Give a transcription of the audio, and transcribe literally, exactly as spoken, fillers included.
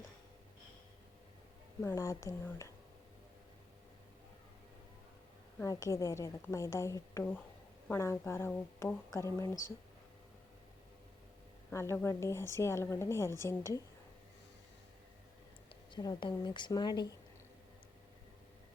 ಮಾಡಾತೀನಿ ನೋಡಿರಿ. ಹಾಕಿದೆ ರೀ ಅದಕ್ಕೆ ಮೈದಾ ಹಿಟ್ಟು, ಒಣ ಖಾರ, ಉಪ್ಪು, ಕರಿಮೆಣಸು, ಆಲೂಗಡ್ಡೆ, ಹಸಿ ಆಲೂಗಡ್ಡೆನ ಹೆರ್ಜೀನಿ ರೀ. ಚಲೋತ್ತಂಗೆ ಮಿಕ್ಸ್ ಮಾಡಿ.